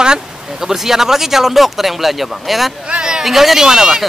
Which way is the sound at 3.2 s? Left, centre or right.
Centre.